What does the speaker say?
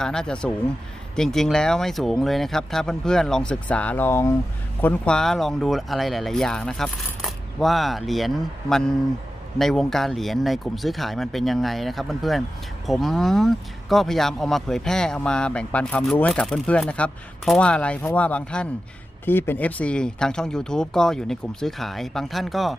น่าจะสูง จริงๆแล้วไม่สูงเลยนะครับ ถ้าเพื่อนๆลองศึกษาลองค้นคว้าลองดูอะไรหลาย ๆ อย่างนะครับ ว่าเหรียญมันในวงการเหรียญในกลุ่มซื้อขายมันเป็นยังไงนะครับเพื่อนๆผม ก็พยายามเอามาเผยแพร่เอามาแบ่งปันความรู้ให้กับเพื่อนๆนะครับ เพราะว่าอะไรเพราะว่าบางท่านที่เป็น FC ทางช่อง YouTube ก็อยู่ในกลุ่มซื้อขาย บางท่านก็